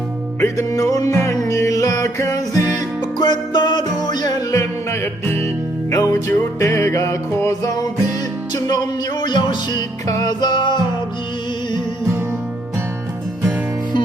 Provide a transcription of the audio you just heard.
ဗိတနိုနညီလာခံစီအခွက်သားတို့ရဲ့လက်၌အတီနောင်ကျိုးတဲကခေါ်ဆောင်သည်ကျွန်တော်မျိုးရောက်ရှိခါစားပြီ။